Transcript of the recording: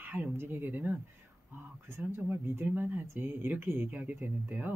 움직이게 되면 아, 그 사람 정말 믿을만하지 이렇게 얘기하게 되는데요.